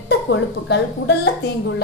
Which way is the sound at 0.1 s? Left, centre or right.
Left.